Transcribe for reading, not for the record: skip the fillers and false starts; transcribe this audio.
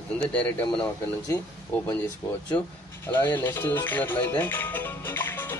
డైరెక్ట్గా మనం అక్కడ నుంచి ఓపెన్ చేసుకోవచ్చు. అలాగే నెక్స్ట్ చూసుకున్నట్లయితే.